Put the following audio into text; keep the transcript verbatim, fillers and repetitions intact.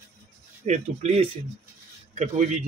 Эту плесень, как вы видите,